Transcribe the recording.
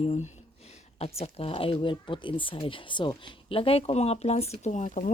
Yun. At saka I will put inside. So, ilagay ko mga plants dito, mga.